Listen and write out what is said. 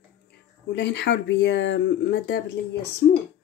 ولا نحاول بيا ما داب ليا سمو.